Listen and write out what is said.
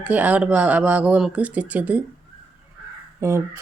ആ ഭാഗവും നമുക്ക് സ്റ്റിച്ച് ചെയ്ത്.